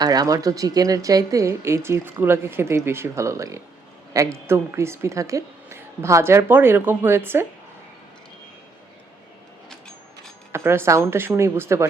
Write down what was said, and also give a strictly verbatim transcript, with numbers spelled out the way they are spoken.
আর আমার তো চিকেনের চাইতে এই চিপসগুলোকে খেতেই বেশি ভালো লাগে, একদম ক্রিস্পি থাকে। ভাজার পর এরকম হয়েছে, আপনারা সাউন্ডটা শুনেই বুঝতে পারছেন।